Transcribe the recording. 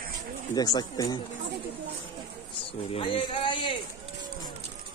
देख सकते हैं सूर्य।